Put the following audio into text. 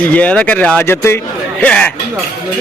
ഏതൊക്കെ രാജ്യത്ത്.